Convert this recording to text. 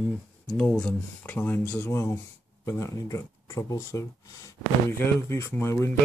northern climes as well without any trouble. So there we go, view from my window.